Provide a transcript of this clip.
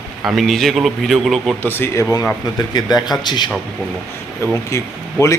আমি নিজেগুলো ভিডিওগুলো করতেছি এবং আপনাদেরকে দেখাচ্ছি সম্পূর্ণ এবং কি বলি।